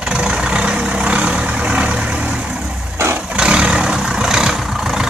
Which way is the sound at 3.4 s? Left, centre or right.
Centre.